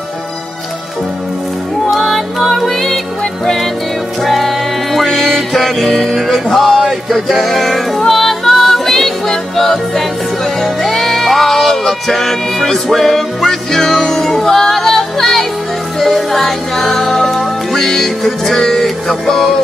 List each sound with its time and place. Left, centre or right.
1.9 s music: centre
4.2 s music: centre